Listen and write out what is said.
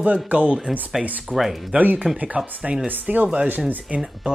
Gold and space gray, though you can pick up stainless steel versions in black.